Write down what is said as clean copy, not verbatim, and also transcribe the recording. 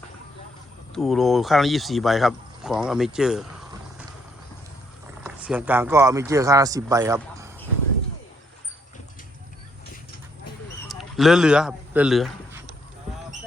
ตู้ low ข้างละ24ใบครับ ของอเมเจอร์ เสียงกลางก็อเมเจอร์ข้างละ10ใบครับ เหลือๆครับเหลือๆ